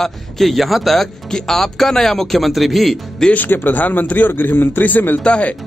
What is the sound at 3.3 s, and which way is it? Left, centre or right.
Speech, left.